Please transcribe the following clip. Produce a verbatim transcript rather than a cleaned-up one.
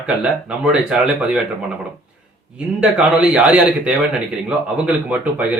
நாட்கள்ல நம்மளுடைய சேனலே பதிவேற்றம் பண்ணப்படும். இந்த காணொலி யார் யாருக்கு தேவைன்னு நினைக்கிறீங்களோ அவங்களுக்கு மட்டும் பகிர.